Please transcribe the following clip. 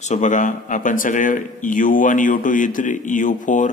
सो बघा, आपण सगळे U1, U2, U3, U4.